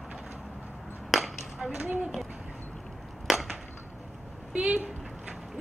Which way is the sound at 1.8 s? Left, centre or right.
Right.